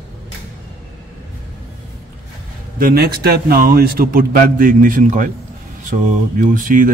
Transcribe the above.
The next step now is to put back the ignition coil. So you see the